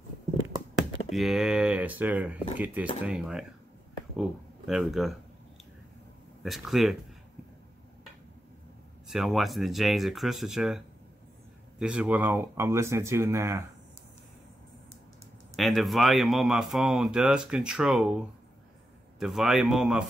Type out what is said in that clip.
Yeah, sir. Get this thing right. Ooh, there we go. That's clear. See, I'm watching the James and Crystal Chat. This is what I'm listening to now. And the volume on my phone does control. The volume on my